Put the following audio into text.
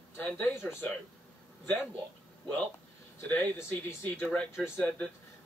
10 days or so. Then what? Well, today the CDC director said that